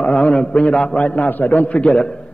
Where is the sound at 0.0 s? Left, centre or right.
Left.